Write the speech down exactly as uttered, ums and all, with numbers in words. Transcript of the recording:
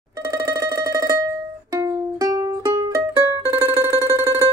(no speech)